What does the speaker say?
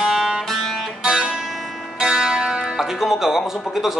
Aquí como que ahogamos un poquito el